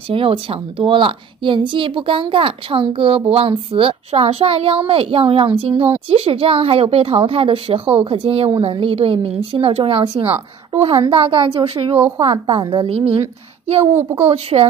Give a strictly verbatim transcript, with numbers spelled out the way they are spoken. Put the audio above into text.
鲜肉强多了，演技不尴尬，唱歌不忘词，耍帅撩妹样样精通。即使这样，还有被淘汰的时候，可见业务能力对明星的重要性啊。鹿晗大概就是弱化版的黎明，业务不够全。